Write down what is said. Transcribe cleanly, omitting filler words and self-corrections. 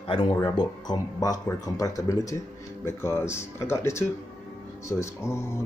I don't worry about backward compatibility because I got the two. So it's all